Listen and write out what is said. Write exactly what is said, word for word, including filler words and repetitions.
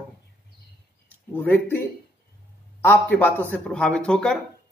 वो व्यक्ति आपकी बातों से प्रभावित होकर।